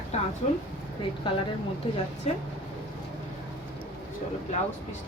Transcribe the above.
একটা আঁচল রেড কালারের মধ্যে যাচ্ছে। চলো, ব্লাউজ পিস।